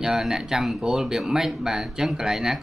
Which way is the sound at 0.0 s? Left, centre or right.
Centre.